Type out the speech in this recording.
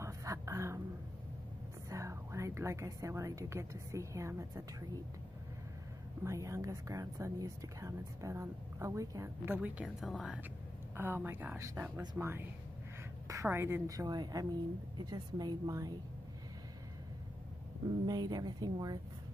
So when I, like I said, when I do get to see him, it's a treat. My youngest grandson used to come and spend on a weekend, the weekends a lot. Oh my gosh, that was my pride and joy. I mean, it just made everything worth.